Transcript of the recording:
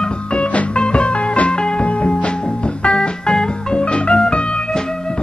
(no speech)